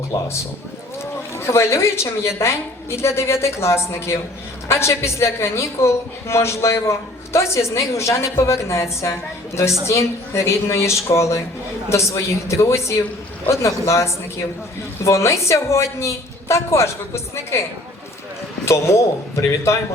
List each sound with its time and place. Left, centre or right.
1.4 s a woman's voice: left